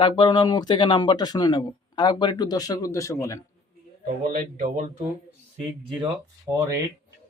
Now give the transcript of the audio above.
একবার ওনার মুখ থেকে নাম্বারটা শুনে নেব। আর একবার একটু দর্শকের উদ্দেশ্যে বলেন। 88226048।